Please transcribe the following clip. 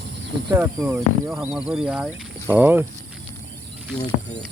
Certo, io. Oh.